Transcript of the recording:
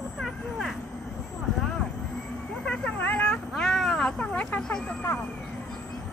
大只啊！不好了，叫它上来了啊！上来才拍得到。